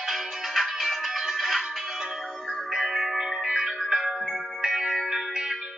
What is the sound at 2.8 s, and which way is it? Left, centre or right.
Music, centre.